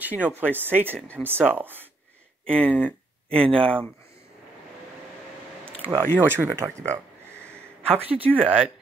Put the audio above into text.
Pacino plays Satan himself in well, you know what movie I'm talking about. How could you do that?